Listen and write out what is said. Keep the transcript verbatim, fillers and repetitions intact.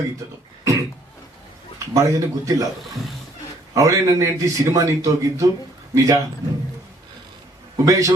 ಹೋಗಿತ್ತದು. ಬಹಳ ಜನಕ್ಕೆ ಗೊತ್ತಿಲ್ಲ ಅದು. ಅವಳೇ ನನ್ನ ಹೆಂಡತಿ ಸಿನಿಮಾ ನಿಂತೋಗಿದ್ದು ನಿಜ. ಉಮೇಶ್.